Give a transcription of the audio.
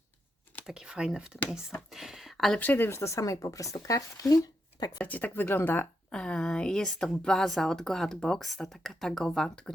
Takie fajne w tym miejscu. Ale przejdę już do samej po prostu kartki. Tak, słuchajcie, tak wygląda. Jest to baza od Goatbox, ta taka tagowa, tylko